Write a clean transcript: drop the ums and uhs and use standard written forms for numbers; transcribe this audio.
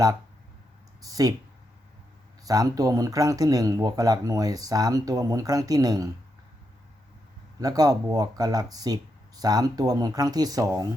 หลัก 10 3 ตัวหมุนครั้งที่ 1 บวกกับหลักหน่วย 3 ตัวหมุนครั้งที่ 1 แล้วก็บวกกับหลัก 10 3 ตัวหมุนครั้งที่ 2